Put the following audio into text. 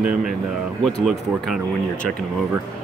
Them and what to look for kind of when you're checking them over.